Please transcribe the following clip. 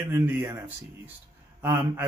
Getting into the NFC East. I